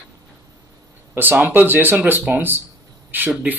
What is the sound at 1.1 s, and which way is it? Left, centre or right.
Speech, right.